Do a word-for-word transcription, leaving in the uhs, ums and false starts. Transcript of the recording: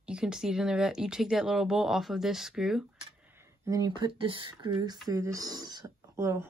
You can see it in there. You take that little bolt off of this screw, and then you put this screw through this little